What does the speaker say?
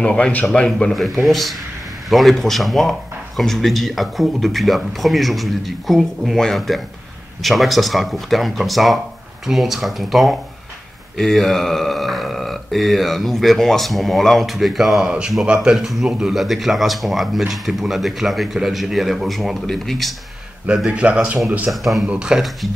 Aura, إن شاء الله, une bonne réponse dans les prochains mois. Comme je vous l'ai dit, à court, depuis le premier jour, je vous l'ai dit, court ou moyen terme. إن شاء الله que ça sera à court terme, comme ça, tout le monde sera content. Et nous verrons à ce moment-là. En tous les cas, je me rappelle toujours de la déclaration quand Abdelmadjid Tebboune a déclaré que l'Algérie allait rejoindre les BRICS, la déclaration de certains de nos traîtres qui